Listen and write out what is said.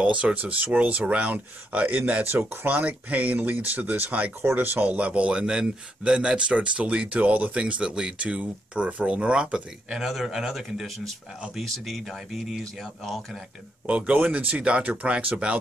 All sorts of swirls around in that. So chronic pain leads to this high cortisol level, and then that starts to lead to all the things that lead to peripheral neuropathy. And other conditions, obesity, diabetes, yeah, all connected. Well, go in and see Dr. Pracz about